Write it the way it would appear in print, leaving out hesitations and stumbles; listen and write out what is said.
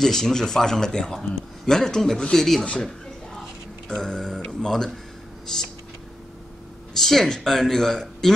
界形势发生了变化。原来中美不是对立的吗？是。矛盾。那个因为。